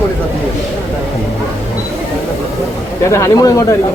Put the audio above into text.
ചേട്ടാ, ഹണിമൂൺ എങ്ങോട്ടായിരിക്കും?